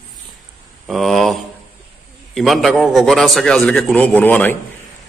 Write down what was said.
ইমান ডাঙৰ গগনা চাগে আজিলৈকে কোনেও বনোৱা নাই।